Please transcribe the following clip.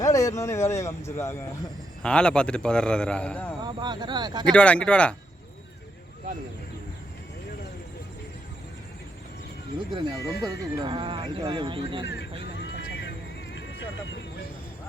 மேலே ஏறினோடனே வேலையை காமிச்சிடுறாங்க. ஆளை பார்த்துட்டு பதறதுடா. இங்கிட்டு வாடா, இங்கிட்டு வாடா. இருக்கிறேனே, ரொம்ப இருக்கக்கூடாது. அதுக்காக விட்டு விட்டு.